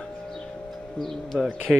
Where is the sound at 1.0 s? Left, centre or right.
Centre.